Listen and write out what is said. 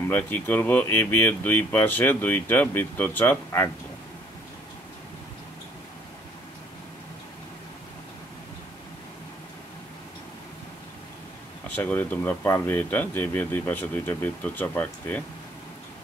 আমরা কি করব, এবি এর দুই পাশে দুইটা বৃত্তচাপ আঁকবো। আশা করি তোমরা পারবে এটা, যে এবি এর দুই পাশে দুইটা বৃত্তচাপ আঁকতে।